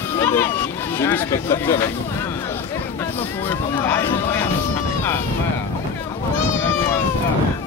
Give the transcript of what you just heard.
Des jolis spectateurs.